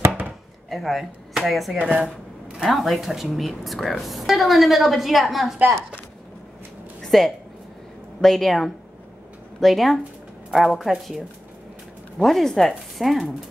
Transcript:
Okay, so I guess I got to, I don't like touching meat, it's gross. Little in the middle, but you got much back. Sit. Lay down. Lay down, or I will cut you. What is that sound?